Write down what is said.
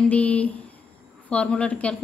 The formula to calculate.